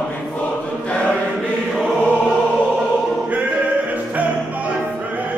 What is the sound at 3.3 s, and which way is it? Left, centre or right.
Music, centre.